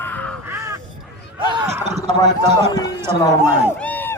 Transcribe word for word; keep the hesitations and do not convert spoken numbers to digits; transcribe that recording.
వారి జత ప్రదర్శనలో ఉన్నాయి.